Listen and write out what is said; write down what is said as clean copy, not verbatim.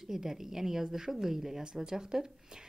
Edərik. Yəni yazılışı Q ilə yazılacaqdır.